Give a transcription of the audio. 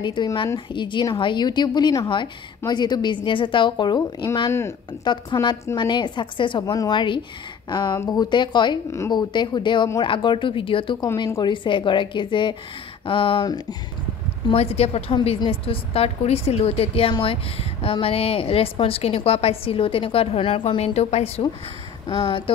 ইমান easy নহয়। YouTube বুলি নহয়, মই যিহেতু বিজনেছ এটাও কৰোঁ, ইমান তৎক্ষণাত মানে ছাকচেছ হ'ব নোৱাৰি। বহুতে কয়, বহুতে সোধেও, মোৰ আগৰটো ভিডিঅ'টো কমেণ্ট কৰিছে এগৰাকীয়ে যে মই যেতিয়া প্ৰথম বিজনেছটো ষ্টাৰ্ট কৰিছিলোঁ, তেতিয়া মই মানে ৰেচপঞ্চ কেনেকুৱা পাইছিলোঁ, তেনেকুৱা ধৰণৰ কমেণ্টো পাইছোঁ। তো।